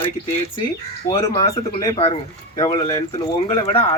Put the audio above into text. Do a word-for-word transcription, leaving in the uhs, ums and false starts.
நாளைக்கு தேய்ச்சி ஒரு மாசத்துக்குள்ளேயே பாருங்க எவ்வளோ லென்த்னு. உங்களை விட.